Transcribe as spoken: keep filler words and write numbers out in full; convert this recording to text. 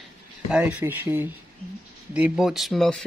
Hi, fishy. They both smell.